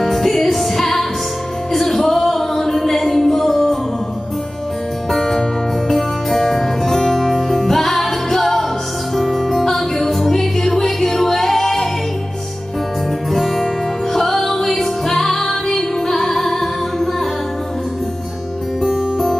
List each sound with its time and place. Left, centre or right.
0.0 s music: centre
5.1 s music: centre
13.3 s music: centre
18.8 s music: centre